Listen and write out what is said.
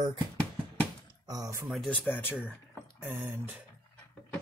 Work for my dispatcher, and